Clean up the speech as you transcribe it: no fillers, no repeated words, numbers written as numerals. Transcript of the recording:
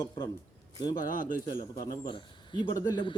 ഡോക്ടറാണ്. ഇത് ഞാൻ പറയാൻ ആഗ്രഹിച്ചതല്ല, അപ്പോൾ പറഞ്ഞപ്പോൾ പറയാം. ഈ ഇവിടുത്തെ എല്ലാ കുട്ടി.